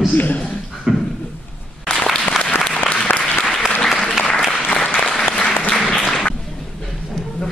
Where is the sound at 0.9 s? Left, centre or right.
Centre.